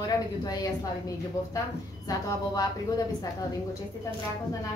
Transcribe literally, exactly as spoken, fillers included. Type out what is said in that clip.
Меѓутоа ја славиме и љубовта. Затоа во оваа пригода би сакала да им го честитам бракот на.